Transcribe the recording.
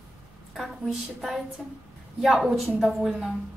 Как вы считаете? Я очень довольна.